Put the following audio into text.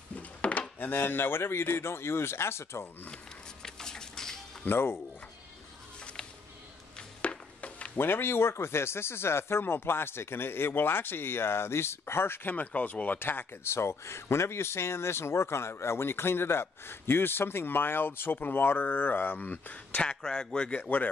And then whatever you do, don't use acetone. No. Whenever you work with this, this is a thermoplastic, and it will actually, these harsh chemicals will attack it. So whenever you sand this and work on it, when you clean it up, use something mild, soap and water, tack rag, whatever.